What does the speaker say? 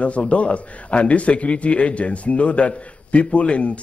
Of dollars. And these security agents know that people in